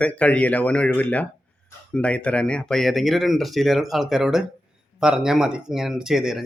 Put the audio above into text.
കഴിയില്ല, ഓന് ഒഴിവില്ല ഉണ്ടാക്കി തരാൻ. അപ്പോൾ ഏതെങ്കിലും ഒരു ഇൻഡസ്ട്രിയിലെ ആൾക്കാരോട് പറഞ്ഞാൽ മതി, ഇങ്ങനെ ചെയ്തു തരാം.